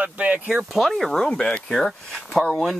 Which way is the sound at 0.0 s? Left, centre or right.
Right.